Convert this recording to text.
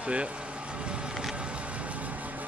See it?